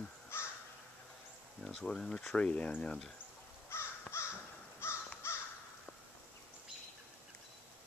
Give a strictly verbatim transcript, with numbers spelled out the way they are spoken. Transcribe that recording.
That's what in the tree down yonder.